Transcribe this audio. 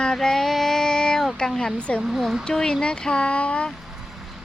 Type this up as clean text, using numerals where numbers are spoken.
มาแล้วกังหันเสริมห่วงจุ้ยนะคะ